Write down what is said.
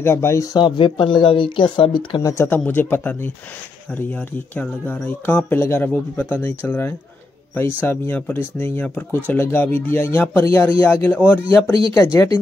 भाई साहब वेपन लगा के क्या साबित करना चाहता मुझे पता नहीं। अरे यार ये क्या लगा रहा है, कहाँ पे लगा रहा है वो भी पता नहीं चल रहा है। भाई साहब यहाँ पर इसने यहाँ पर कुछ लगा भी दिया। यहाँ पर यार ये आगे, और यहाँ पर ये क्या जेट।